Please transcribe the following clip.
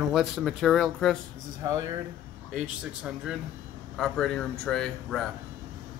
What's the material, Chris? This is Halyard H600 operating room tray wrap.